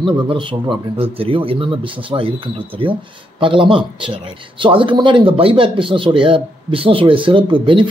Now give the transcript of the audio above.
என்ன விவரம் சொல்கிறோம் அப்படின்றது தெரியும், என்னென்ன பிஸ்னஸ்லாம் இருக்குன்றது தெரியும். பார்க்கலாமா? சரி, ரைட். ஸோ அதுக்கு முன்னாடி இந்த பைபேக் பிஸ்னஸோடைய சிறப்பு பெனிஃபிட்.